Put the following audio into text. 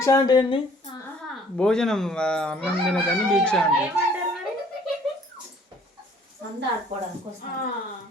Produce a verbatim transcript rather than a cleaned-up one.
భిక్ష అంటే ఏంది? ఆహా. భోజనం, ఆ, అన్నం తినదాన్ని భిక్ష అంటే. ఏమంటారు మరి? సంద ఆడుకోవడానికి వస్తాం. ఆ.